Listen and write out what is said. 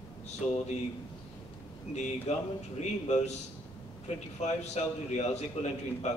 So the government reimburses 25 Saudi riyals equivalent to in